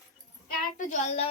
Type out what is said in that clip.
আর একটু জল দাও।